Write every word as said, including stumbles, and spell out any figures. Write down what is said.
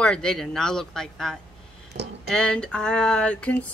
They did not look like that. And I can